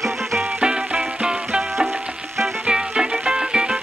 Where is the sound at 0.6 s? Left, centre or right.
Centre.